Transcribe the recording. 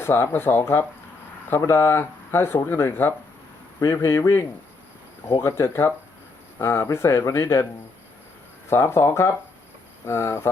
3กับ2ครับ ธรรมดาให้0กับ1ครับ VP วิ่ง6กับ7ครับ พิเศษวันนี้เด่น3 2ครับ